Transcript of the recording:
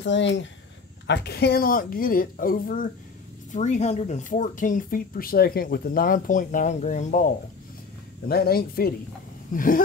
Thing, I cannot get it over 314 feet per second with the 9.9 gram ball. And that ain't fitty.